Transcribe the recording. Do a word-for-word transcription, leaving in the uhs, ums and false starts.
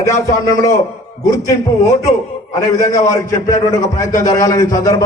ప్రజాస్వామ్యంలో గుర్తింపు ఓటు అనే విధంగా వారికి చెప్పేటువంటి ఒక ప్రయత్నం జరగాలని సందర్భంగా.